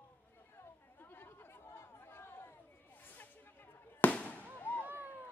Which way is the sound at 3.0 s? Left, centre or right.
Left.